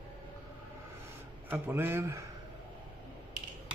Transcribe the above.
A poner.